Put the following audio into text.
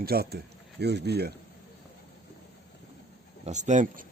Czaty, już bije. Następny.